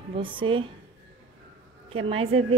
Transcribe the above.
Você quer mais é ver.